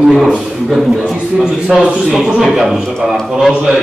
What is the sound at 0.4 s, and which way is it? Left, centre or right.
Speech, centre.